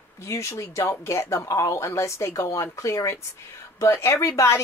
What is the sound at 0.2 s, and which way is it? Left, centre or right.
Speech, left.